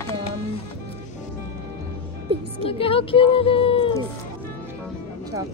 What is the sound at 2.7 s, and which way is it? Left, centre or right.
Speech, centre.